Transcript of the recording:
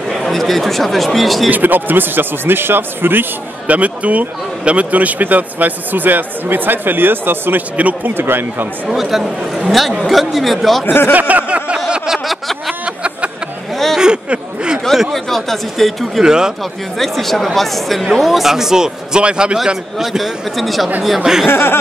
Wenn ich Day 2 schaffe, spiele ich die. Ich bin optimistisch, dass du es nicht schaffst, für dich, damit du nicht später, weißt du, zu sehr zu viel Zeit verlierst, dass du nicht genug Punkte grinden kannst. Gut, dann, nein, gönn die mir doch. Hä? Gönn mir doch, dass ich Day 2 gewinne und Top 64 schaffe. Was ist denn los? Ach so, so weit habe ich gar nicht. Leute, bitte nicht abonnieren, weil